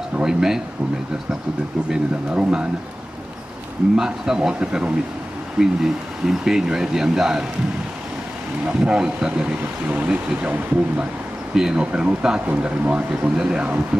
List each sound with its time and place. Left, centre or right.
0.2 s speech: centre
1.9 s speech: centre
3.9 s speech: centre
8.6 s speech: centre
11.5 s speech: centre